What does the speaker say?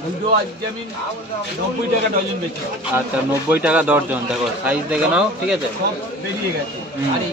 আজকে আমি 90 টাকা ডজন বেচি। আচ্ছা, 90 টাকা ডজন। দেখো সাইজ দেখে নাও, ঠিক আছে? সব বেরিয়ে গেছে।